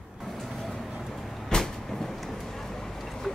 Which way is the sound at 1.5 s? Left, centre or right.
Left.